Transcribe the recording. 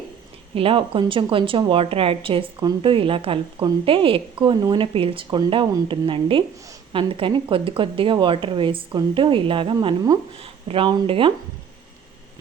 ఇలా కొంచెం కొంచెం వాటర్ యాడ్ చేసుకుంటూ ఇలా కలుపుకుంటే ఎక్కువ నూనె పీల్చకుండా ఉంటుందండి. అందుకని కొద్ది కొద్దిగా వాటర్ వేసుకుంటూ ఇలాగ మనము రౌండ్గా.